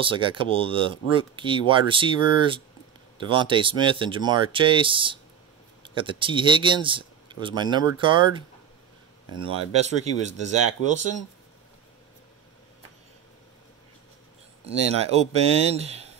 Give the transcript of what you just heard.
So I got a couple of the rookie wide receivers, DeVonta Smith and Ja'Marr Chase. Got the Tee Higgins. It was my numbered card. And my best rookie was the Zach Wilson. And then I opened.